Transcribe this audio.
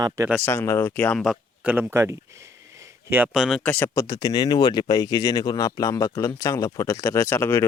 आपल्याला सांगणार आहोत की आंबा कलम काडी हे आपण कशा पद्धतीने निवडली पाहिजे की जेणेकरून आपला आंबा कलम चांगला फुटेल. तर चला व्हिडिओ.